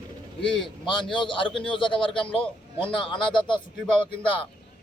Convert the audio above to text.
ఈ మా అరకు నియోజకవర్గంలో మొన్న అన్నదాత సుఖీభవ కింద